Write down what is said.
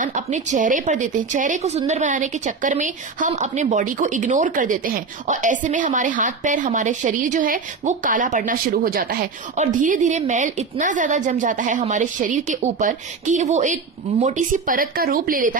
अपने चेहरे पर देते हैं। चेहरे को सुंदर बनाने के चक्कर में हम अपने बॉडी को इग्नोर कर देते हैं और ऐसे में हमारे हाथ पैर, हमारे शरीर जो है वो काला पड़ना शुरू हो जाता है और धीरे धीरे मैल इतना ज्यादा जम जाता है हमारे शरीर के ऊपर कि वो एक मोटी सी परत का रूप ले लेता।